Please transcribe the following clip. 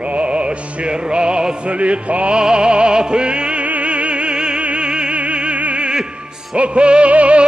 Краще розлітати. Соколи.